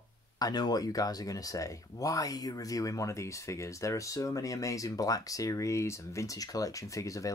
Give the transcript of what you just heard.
I know what you guys are going to say. Why are you reviewing one of these figures? There are so many amazing Black Series and Vintage Collection figures available.